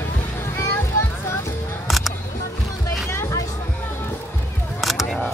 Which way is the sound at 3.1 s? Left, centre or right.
Left.